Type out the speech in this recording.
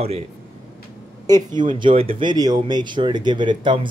It. If you enjoyed the video, make sure to give it a thumbs